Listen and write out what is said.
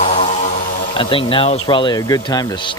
I think now is probably a good time to